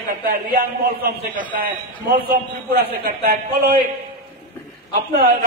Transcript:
करता है, रियांग मोलसोम से करता है, मोलसोम त्रिपुरा से करता है, कोलोई अपना।